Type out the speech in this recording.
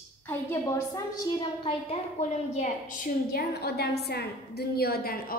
Qayga borsam she'rim qaytar qo'limga, tushungan odamsan dunyodan.